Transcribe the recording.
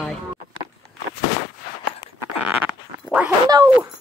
Why, hello.